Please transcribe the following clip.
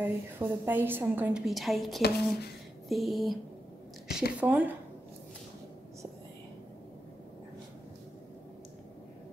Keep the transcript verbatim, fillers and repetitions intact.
For the base, I'm going to be taking the chiffon. So.